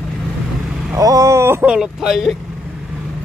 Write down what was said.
โอ้ รถไถ